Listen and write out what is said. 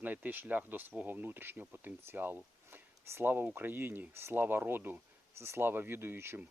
Знайти шлях до свого внутрішнього потенціалу. Слава Україні, слава роду, слава відаючим.